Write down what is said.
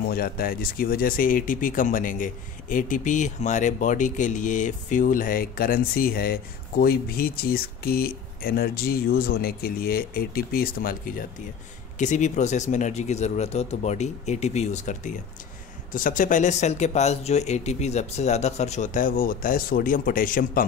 हो जाता है, जिसकी वजह से एटीपी कम बनेंगे। एटीपी हमारे बॉडी के लिए फ्यूल है, करेंसी है। कोई भी चीज़ की एनर्जी यूज़ होने के लिए एटीपी इस्तेमाल की जाती है। किसी भी प्रोसेस में एनर्जी की ज़रूरत हो तो body ATP use करती है। तो सबसे पहले सेल के पास जो एटीपी सबसे ज़्यादा खर्च होता है वो होता है sodium potassium pump.